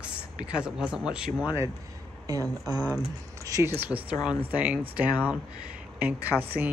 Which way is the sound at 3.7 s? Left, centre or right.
Right.